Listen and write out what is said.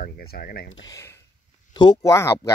Xài cái này không? Thuốc hóa học.